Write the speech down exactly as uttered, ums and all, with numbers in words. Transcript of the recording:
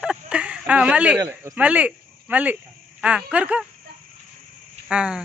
ఆ, మళ్ళీ మళ్ళీ మళ్ళీ. ఆ, కొరుకో. ఆ.